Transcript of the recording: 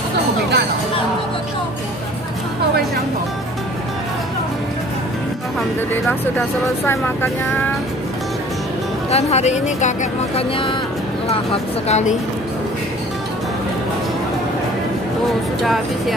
Alhamdulillah sudah selesai makannya. Dan hari ini kakek makannya lahap sekali. Tuh sudah habis ya.